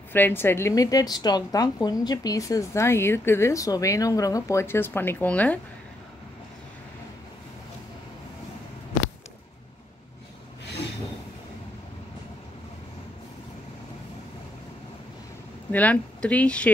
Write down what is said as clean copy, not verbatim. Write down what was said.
Front side limited stock தான், கொஞ்சம் pieces தான் இருக்குது. ஸோ வேணுங்கிறவங்க பர்ச்சேஸ் பண்ணிக்கோங்க. இதெல்லாம் 3 ஷேட்.